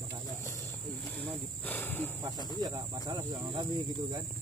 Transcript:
Makanya memang di pasar itu ya nggak masalah sama kami gitu kan.